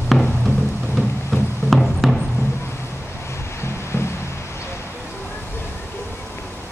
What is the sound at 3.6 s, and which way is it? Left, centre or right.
Music, left.